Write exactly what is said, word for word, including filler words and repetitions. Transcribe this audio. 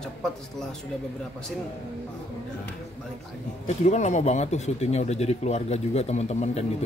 Cepat setelah sudah beberapa scene uh, udah balik lagi. Eh dulu kan lama banget tuh syutingnya, udah jadi keluarga juga teman-teman kan gitu.